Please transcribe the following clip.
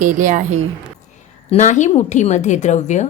केले आहे. नाही मुठीमध्ये द्रव्य.